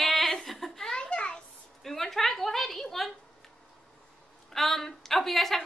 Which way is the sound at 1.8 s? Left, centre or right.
Centre.